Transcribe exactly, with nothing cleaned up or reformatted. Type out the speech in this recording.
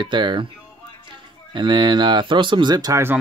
Right there. And then uh, throw some zip ties on.